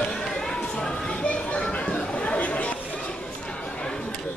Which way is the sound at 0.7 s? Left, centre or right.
Left.